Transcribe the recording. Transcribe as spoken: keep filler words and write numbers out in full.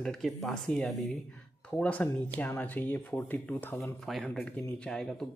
के पास ही है अभी भी, थोड़ा सा नीचे आना चाहिए, forty two thousand five hundred के नीचे आएगा तो।